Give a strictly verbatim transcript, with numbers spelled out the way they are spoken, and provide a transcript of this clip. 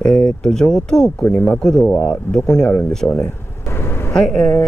えー、っと、城東区にマクドはどこにあるんでしょうね。はい、えー。